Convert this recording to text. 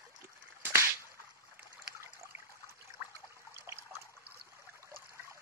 (no speech)